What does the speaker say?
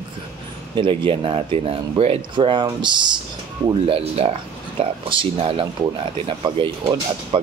Nilagyan natin ng breadcrumbs, ulala. Tapos sinalang po natin na pagayon at.